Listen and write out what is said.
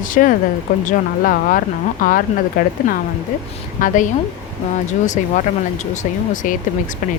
அதை கொஞ்சம் நல்லா ஆறணும். ஆறுனதுக்கு அடுத்து நான் வந்து அதையும் ஜூஸையும் வாட்டர்மெலன் ஜூஸையும் சேர்த்து மிக்ஸ் பண்ணி.